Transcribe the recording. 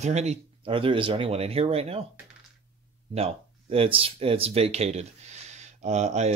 Is there anyone in here right now? No, it's vacated. I